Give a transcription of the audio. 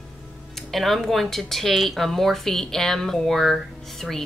And I'm going to take a Morphe M432.